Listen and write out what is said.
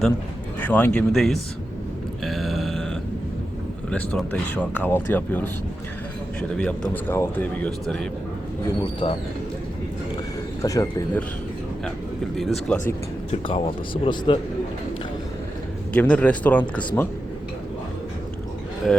Şu an gemideyiz. Restorandayız şu an, kahvaltı yapıyoruz. Şöyle bir yaptığımız kahvaltıyı bir göstereyim. Yumurta, kaşar peynir, yani bildiğiniz klasik Türk kahvaltısı. Burası da geminin restoran kısmı.